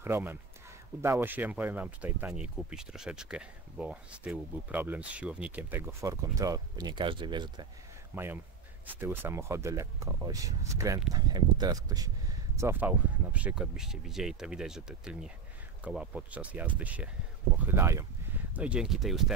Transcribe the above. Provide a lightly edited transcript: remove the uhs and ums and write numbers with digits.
Chromem. Udało się, powiem Wam, tutaj taniej kupić troszeczkę, bo z tyłu był problem z siłownikiem tego 4Control, bo nie każdy wie, że te mają z tyłu samochody lekko oś skrętną. Jakby teraz ktoś cofał, na przykład byście widzieli, to widać, że te tylnie koła podczas jazdy się pochylają. No i dzięki tej usterce